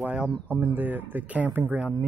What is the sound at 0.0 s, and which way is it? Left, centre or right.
A man's voice, centre.